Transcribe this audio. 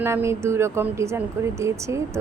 আমি দুই রকম ডিজাইন করে দিয়েছি। তো।